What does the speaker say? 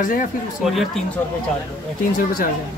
या फिर कोरियर 300 रुपये चार्ज है। 300 रुपये चार्ज है।